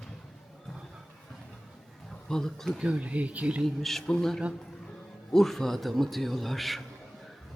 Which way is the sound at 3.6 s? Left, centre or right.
Centre.